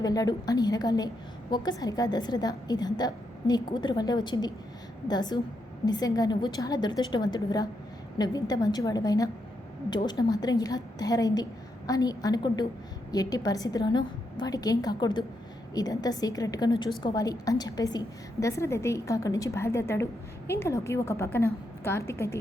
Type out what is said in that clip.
వెళ్ళాడు అని అనగానే ఒక్కసారిగా దశరథ, ఇదంతా నీ కూతురు వల్లే వచ్చింది దాసు, నిజంగా నువ్వు చాలా దురదృష్టవంతుడురా, నువ్వింత మంచివాడివైనా జ్యోత్స్న మాత్రం ఇలా తయారైంది అని అనుకుంటూ ఎట్టి పరిస్థితిలోనూ వాడికి ఏం కాకూడదు, ఇదంతా సీక్రెట్గా నువ్వు చూసుకోవాలి అని చెప్పేసి దశరథ అయితే ఇక అక్కడి నుంచి బయలుదేరుతాడు. ఇంతలోకి ఒక పక్కన కార్తీక్ అయితే.